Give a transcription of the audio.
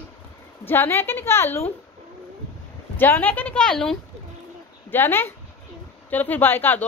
जाना है कि निकाल लूं? जाना है कि निकाल लूं? जाना है? चलो फिर बाय कर दो।